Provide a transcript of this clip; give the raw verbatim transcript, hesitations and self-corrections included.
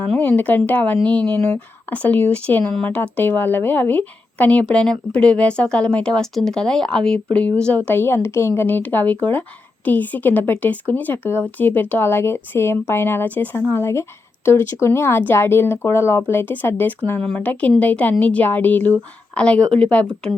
ఎందుకంటే అవన్నీ నేను అసలు యూజ్ చేయను అనమాట, అత్తయ్య వాళ్ళవే అవి. కానీ ఎప్పుడైనా ఇప్పుడు వేసవికాలం అయితే వస్తుంది కదా, అవి ఇప్పుడు యూజ్ అవుతాయి. అందుకే ఇంకా నీట్గా అవి కూడా తీసి కింద పెట్టేసుకుని చక్కగా చీపురుతో అలాగే సేమ్ పైన ఎలా చేశానో అలాగే తుడుచుకుని ఆ జాడీలను కూడా లోపలైతే సర్దేసుకున్నాను అనమాట. కింద అయితే అన్ని జాడీలు అలాగే ఉల్లిపాయ బుట్ట.